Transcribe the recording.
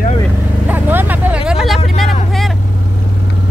La Norma, pero la Norma es la primera mujer.